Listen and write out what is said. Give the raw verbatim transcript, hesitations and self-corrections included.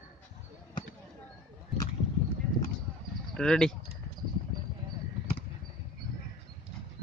Ready.